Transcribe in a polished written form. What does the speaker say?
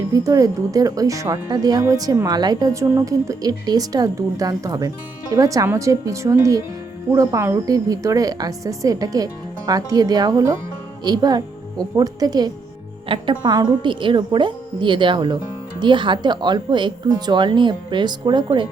ভিতরে দুধের ওই সরটা দেওয়া হয়েছে মালাইটার জন্য কিন্তু এর টেস্টটা দুর্দান্ত হবে। এবার চামচের পিছন দিয়ে পুরো পাউরুটির ভিতরে আস্তে আস্তে এটাকে পাতিয়ে দেওয়া হলো। এইবার ওপর থেকে একটা পাউরুটি এর ওপরে দিয়ে দেওয়া হলো। দিয়ে হাতে অল্প একটু জল নিয়ে প্রেস করে করে।